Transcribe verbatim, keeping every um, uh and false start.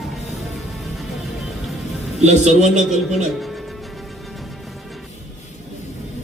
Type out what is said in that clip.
आपल्या सर्वांना कल्पना आहे.